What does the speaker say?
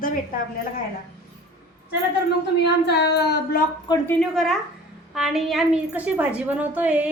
भेटतं आपल्याला खायला. चला तर मग तुम्ही आमचा ब्लॉग कंटिन्यू करा आणि आम्ही कशी भाजी बनवतोय.